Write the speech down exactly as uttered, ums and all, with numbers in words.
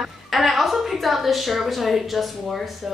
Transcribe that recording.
And I also picked out this shirt, which I just wore, so.